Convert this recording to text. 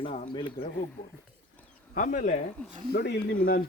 ಮೇಲ್ಗಡೆ ಹೋಗ್ಬೋದು. ಆಮೇಲೆ ನೋಡಿ, ಇಲ್ಲಿ ನಿಮ್ಗೆ ನಾನು.